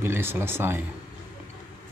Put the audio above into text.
Pilih selesai.